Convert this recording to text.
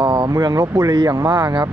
เมืองลพบุรีอย่างมากครับ